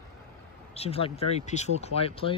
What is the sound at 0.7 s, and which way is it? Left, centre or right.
Speech, left.